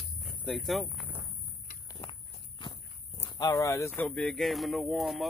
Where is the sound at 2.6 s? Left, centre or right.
Left.